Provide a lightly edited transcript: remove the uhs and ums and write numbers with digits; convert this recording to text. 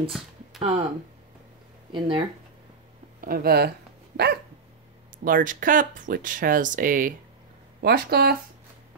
In there of a large cup, which has a washcloth.